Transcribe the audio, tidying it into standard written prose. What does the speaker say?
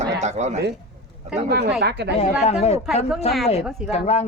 ตักแล้วนะ ตั้งไว้ตักก็ได้ ว่าตั้งลูกไผ่เครื่องยาเดี๋ยวเขาสิว่า กันว่าง